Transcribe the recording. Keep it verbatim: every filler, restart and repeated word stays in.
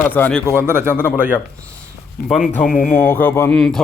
నీకు వందన చందనములయ్య. బంధము మోహ బంధ.